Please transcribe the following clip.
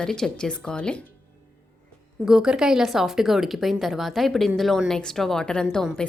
Check చేసుకోవాలి. గోకరకాయ ఇలా సాఫ్ట్గా ఉడికిపోయిన తర్వాత ఇప్పుడు ఇందులో ఉన్న ఎక్స్ట్రా వాటర్ అంతా.